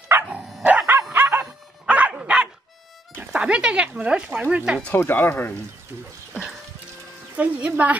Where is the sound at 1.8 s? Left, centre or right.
Centre.